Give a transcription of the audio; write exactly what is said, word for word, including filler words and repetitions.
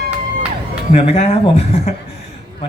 เหนื่อยไหมครับผม